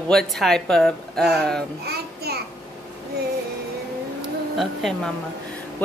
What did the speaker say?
What type of, okay, Mama.